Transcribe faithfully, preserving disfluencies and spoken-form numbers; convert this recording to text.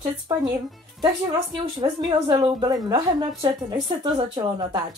Před spaním. Takže vlastně už ve Zmijozelu byli mnohem napřed, než se to začalo natáčet.